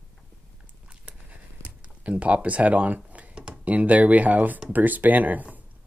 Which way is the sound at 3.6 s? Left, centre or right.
Right.